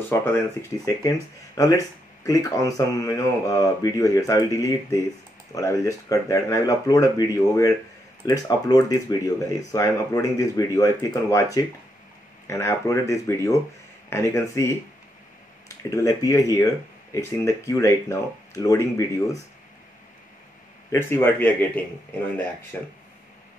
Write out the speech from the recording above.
Shorter than 60 seconds. Now let's click on some video here. So I will delete this, or I will just cut that, and I will upload a video where let's upload this video, guys. So I am uploading this video. I click on watch it, and I uploaded this video, and you can see it will appear here. It's in the queue right now, loading videos. Let's see what we are getting in the action.